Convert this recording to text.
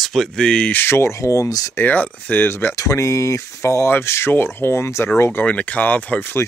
Split the shorthorns out. There's about 25 shorthorns that are all going to calve, hopefully